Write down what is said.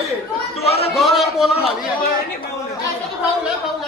दोबारा बॉल उठा ली है। ऐसे तो फाउल है, फाउल।